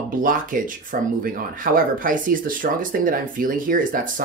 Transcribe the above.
A blockage from moving on. However, Pisces, the strongest thing that I'm feeling here is that